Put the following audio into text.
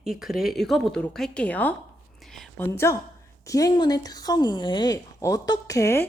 이 글을 읽어보도록 할게요. 먼저 기행문의 특성을 어떻게